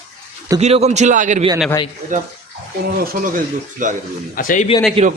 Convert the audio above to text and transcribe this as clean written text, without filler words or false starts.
তো কিরকম ছিল আগের বিয়ানে ভাই? এটা 15-16 কেজি দুধ ছিল আগের দিন। আচ্ছা, এই বিয়ানে কিরকম?